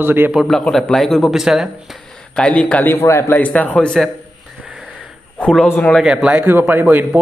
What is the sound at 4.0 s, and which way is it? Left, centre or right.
Speech, centre.